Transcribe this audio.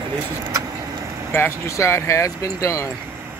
And this is passenger side has been done.